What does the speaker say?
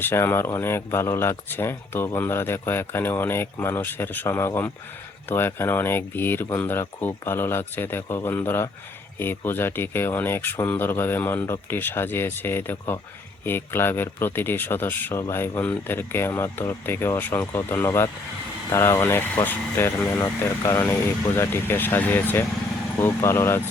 এসে আমার অনেক ভালো লাগছে। তো বন্ধুরা দেখো, এখানে অনেক মানুষের সমাগম, তো এখানে অনেক ভিড় বন্ধুরা, খুব ভালো লাগছে। দেখো বন্ধুরা, এই পূজাটিকে অনেক সুন্দরভাবে মণ্ডপটি সাজিয়েছে। দেখো, এই ক্লাবের প্রতিটি সদস্য ভাই বোনদেরকে আমার তরফ থেকে অসংখ্য ধন্যবাদ। তারা অনেক কষ্টের মেহনতের কারণে এই পূজাটিকে সাজিয়েছে, খুব ভালো লাগছে।